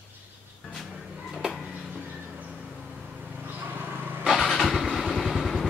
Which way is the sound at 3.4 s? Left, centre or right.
Right.